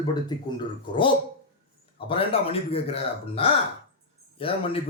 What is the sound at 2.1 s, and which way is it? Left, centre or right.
Speech, left.